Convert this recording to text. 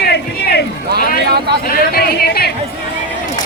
Dami yata si Jete.